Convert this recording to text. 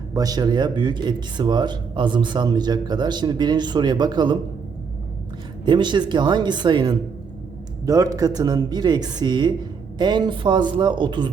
Başarıya büyük etkisi var. Azımsanmayacak kadar. Şimdi birinci soruya bakalım. Demişiz ki hangi sayının 4 katının bir eksiği en fazla 30.